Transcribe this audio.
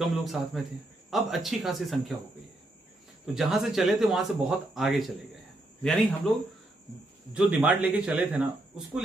कम लोग साथ में थे, अब अच्छी खासी संख्या हो गई है। तो जहां से चले थे वहां से बहुत आगे चले गए हैं, यानी हम लोग जो डिमांड लेके चले थे ना उसको।